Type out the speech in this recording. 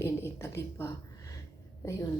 In Italy pa. Ayun.